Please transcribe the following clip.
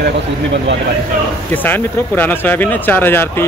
किसान मित्रों, पुराना सोयाबीन है 4030।